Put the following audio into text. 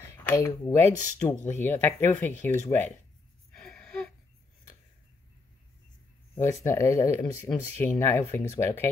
A red stool here. In fact, everything here is red. Well, it's not. I'm just kidding. Not everything is red, okay?